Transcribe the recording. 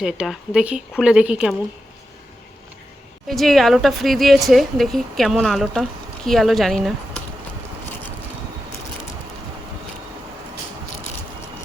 এটা দেখি, খুলে দেখি কেমন। এই যে এই আলোটা ফ্রি দিয়েছে, দেখি কেমন আলোটা, কি আলো জানি না।